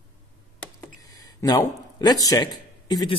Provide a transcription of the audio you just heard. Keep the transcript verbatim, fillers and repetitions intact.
Now, let's check if it is